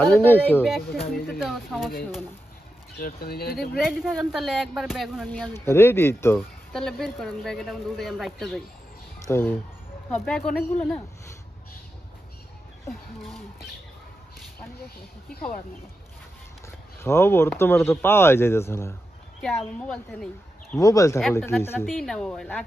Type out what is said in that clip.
এই ব্যাগ নিতে তো সমস্যা হবে না। যদি রেডি থাকেন তাহলে একবার ব্যাগ নিয়ে যেতে। রেডি তো। তাহলে বের করেন ব্যাগ, এটা মধ্যে উঠে আমরা একটা যাই। তাই? হ্যাঁ, ব্যাগ অনেকগুলো না। কি খবর আপনার? খবর তোমার তো পাওয়াই যাইতেছে না। কে মোবাইল তো নেই। মোবাইল থাকলে কি হইছে? তিনটা মোবাইল।